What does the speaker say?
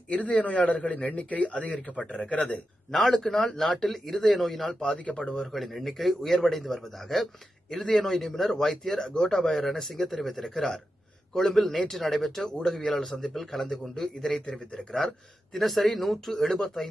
இருதய நோயாளர்களின் எண்ணிக்கை அதிகரிக்கப்பட்டிருக்கிறது. நாளுக்கு நாள் நாட்டில் இருதய நோயினால் பாதிக்கப்படுபவர்களின் எண்ணிக்கை உயர்வடைந்து வருவதாக இருதய நோய் நிபுணர் வைத்தியர் கோட்டாபய ரணசிங்க தெரிவித்திருக்கிறார். கொழும்பில் நேற்று நடைபெற்ற ஊடகவியலாளர் சந்திப்பில் கலந்து கொண்டு இதனை தெரிவித்திருக்கிறார். தினசரி 175.